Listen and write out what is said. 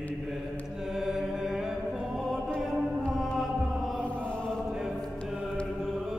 I Betlehem var denna dag allt efter.